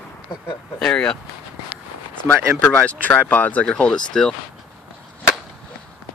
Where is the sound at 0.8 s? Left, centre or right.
Centre.